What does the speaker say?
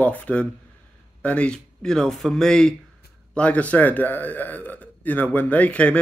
Often. And he's, you know, for me, like I said, you know, when they came in,